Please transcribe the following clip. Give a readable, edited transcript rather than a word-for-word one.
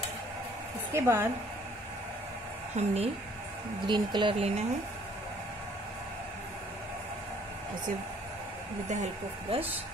इसके बाद हमने ग्रीन कलर लेना है, ऐसे with the help of brush.